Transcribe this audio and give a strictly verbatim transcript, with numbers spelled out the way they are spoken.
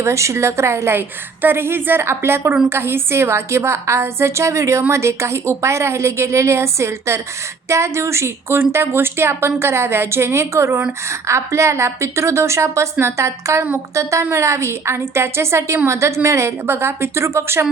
दिवस शिल्लक राहिला आहे. तरीही जर आपल्याकडून काही सेवा किंवा आजच्या व्हिडिओमध्ये काही उपाय राहिले गेलेले असेल तर त्या दिवशी कोणत्या गोष्टी आपण कराव्या जेणेकरून आपल्याला पितृदोषापासून तात्काळ मुक्तता मिळावी आणि त्याच्यासाठी मदत मिळेल. बघा, पितृपक्ष.